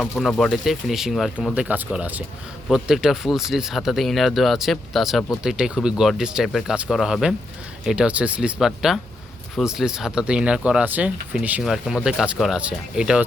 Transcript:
সম্পূর্ণ বডিতে ফিনিশিং ওয়ার্কের মধ্যে কাজ করা আছে। প্রত্যেকটা ফুল স্লিভস হাতাতে ইনার দেওয়া আছে। তাছাড়া প্রত্যেকটাই খুবই গর্জিয়াস টাইপের কাজ করা হবে। এটা হচ্ছে স্লিভস পার্টটা, ফুল স্লিভস হাতাতে ইনার করা আছে, ফিনিশিং ওয়ার্কের মধ্যে কাজ করা আছে। এটা।